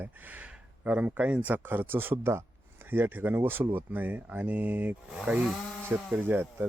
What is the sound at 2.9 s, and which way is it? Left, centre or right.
Speech, right.